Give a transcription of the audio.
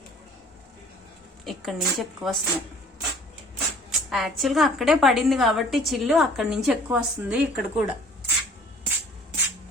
ఇక్కడి నుంచి ఎక్కువ వస్తున్నాయి. యాక్చువల్గా అక్కడే పడింది కాబట్టి చిల్లు అక్కడి నుంచి ఎక్కువ వస్తుంది ఇక్కడ కూడా.